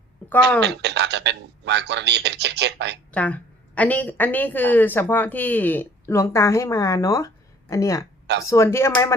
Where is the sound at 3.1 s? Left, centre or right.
Centre.